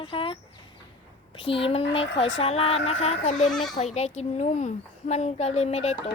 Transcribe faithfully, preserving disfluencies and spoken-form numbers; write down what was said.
นะคะ ผีมันไม่ค่อยฉลาดนะคะ ก็เลยไม่ค่อยได้กินนุ่ม มันก็เลยไม่ได้โต